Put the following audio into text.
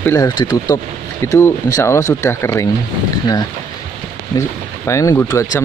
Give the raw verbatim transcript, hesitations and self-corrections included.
Harus ditutup. Itu insya Allah sudah kering. Nah, ini paling nunggu dua jam.